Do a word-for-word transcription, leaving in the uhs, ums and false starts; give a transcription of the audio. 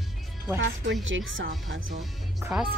What? Crossword jigsaw puzzle. Cross.